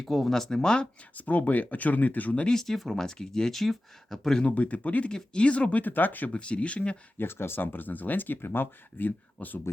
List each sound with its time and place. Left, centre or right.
0.0 s speech: centre
0.3 s speech: centre
1.1 s speech: left
2.5 s speech: centre
3.5 s speech: centre
4.4 s speech: left
5.1 s speech: left
5.8 s speech: left
6.3 s speech: left
7.2 s speech: left
7.6 s speech: left